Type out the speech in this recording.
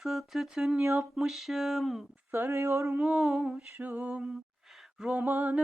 Tütün yapmışım, sarıyormuşum. Roman.